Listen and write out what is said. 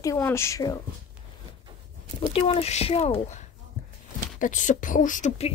Do you want to show? What do you want to show? That's supposed to be.